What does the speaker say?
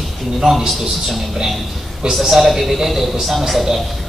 Quindi non di esposizione brand. Questa sala che vedete quest'anno è stata